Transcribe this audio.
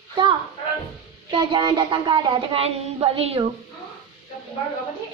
Tak. Saya jangan datang ke ada dengan buat video. Baru apa ni?